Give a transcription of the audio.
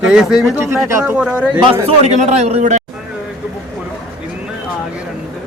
Bus ഓടിക്കുന്ന driver ഇവിടെ. പോലും ഇന്ന് ആകെ രണ്ട്.